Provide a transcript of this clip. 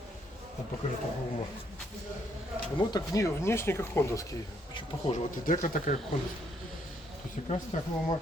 Я покажу торговую марку. Воно так внешне как хондовский. Очень похоже. Вот и дека такая, как хондовская. То есть якраз торгова марка.